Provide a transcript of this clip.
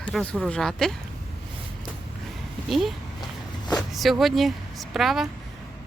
Розгружати. І сьогодні справа.